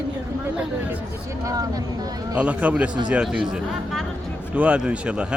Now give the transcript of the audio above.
Allah kabul etsin ziyaretinizi. Dua edin inşallah.